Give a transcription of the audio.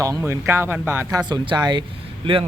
29,000 บาท ถ้าสนใจเรื่อง